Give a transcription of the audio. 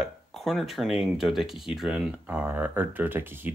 Corner turning dodecahedron